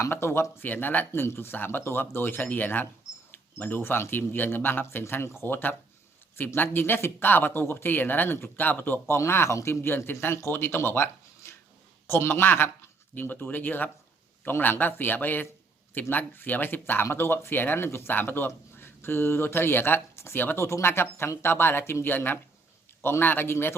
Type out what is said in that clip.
ประตูครับเสียนัดละ 1.3 ประตูครับโดยเฉลี่ยนะครับ มาดูฝั่งทีมเยือนกันบ้างครับเซ็นทรัลโค้ชครับ10 นัดยิงได้ 19 ประตูครับเฉลี่ยนัดละ 1.9 ประตูกองหน้าของทีมเยือนเซ็นทรัลโค้ชนี่ต้องบอกว่า คมมากๆครับ ยิงประตูได้เยอะครับกองหลังก็เสียไป 10 นัดเสียไป 13 ประตูครับเสียนัด 1.3 ประตูครับคือโดยเฉลี่ยก็เสียประตูทุกนัดครับทั้งเจ้าบ้านและทีมเยือนครับ กองหน้าก็ยิงได้